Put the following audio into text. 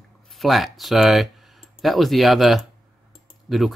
flat. So that was the other little